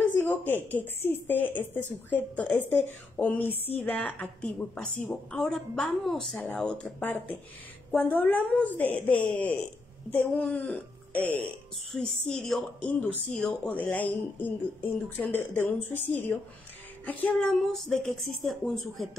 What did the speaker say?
Les digo que existe este sujeto, este homicida activo y pasivo. Ahora vamos a la otra parte. Cuando hablamos de un suicidio inducido o de la inducción de un suicidio, aquí hablamos de que existe un sujeto.